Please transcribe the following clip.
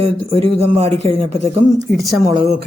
ഒരുവിധം വാടിക്കഴിഞ്ഞപ്പോഴത്തേക്കും ഇടിച്ച മുളകൊക്കെ.